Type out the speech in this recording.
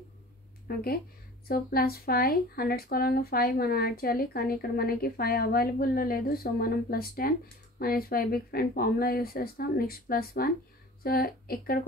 Okay, so plus 5, hundreds కాలంలో 5 మనం add చేయాలి, కానీ ఇక్కడ మనకి 5 అవైలబుల్లో లేదు. సో మనం plus 10 minus 5 big friend formula use చేస్తాం. Next plus 1. So ఇక్కడ.